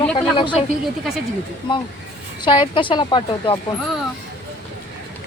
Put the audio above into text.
1 लाख रुपये फी घेते, कशाची घेते? मग शाळेत कशाला पाठवतो आपण? हो.